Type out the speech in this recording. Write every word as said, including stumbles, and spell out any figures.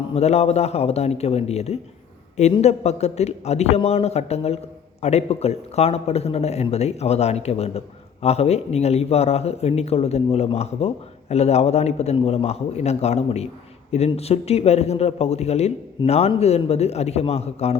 முதலாவதாக அவதானிக்க வேண்டியது எந்த பக்கத்தில் அதிகமான கட்டங்கள் அடைப்புகள் காணப்படுகின்றன என்பதை அவதானிக்க வேண்டும். ஆகவே நீங்கள் இவ்வாறாக எண்ணிக்கொள்வதன் மூலமாகவோ அல்லது அவதானிப்பதன் மூலமாகவோ இனம் காண முடியும். இதன் சுற்றி வருகின்ற பகுதிகளில் நான்கு என்பது அதிகமாக காண.